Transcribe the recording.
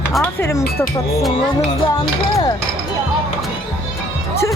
Aferin Mustafa Tsunlu, hızlandı. Tüh.